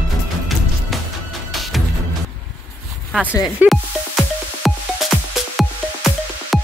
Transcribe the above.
That's it.